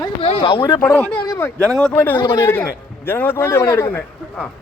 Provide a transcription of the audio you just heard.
സൗകര്യപ്പെടണം. ജനങ്ങൾക്ക് വേണ്ടി നിങ്ങൾ പണിയെടുക്കുന്നത്, ജനങ്ങൾക്ക് വേണ്ടി പണിയെടുക്കുന്നത്. ആ.